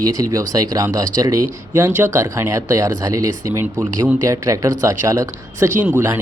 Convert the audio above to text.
येथील व्यावसायिक रामदास चरडे यांच्या कारखान्यात तयार झालेले सिमेंट पूल घेऊन त्या ट्रॅक्टरचा चालक सचिन गुल्हाणे.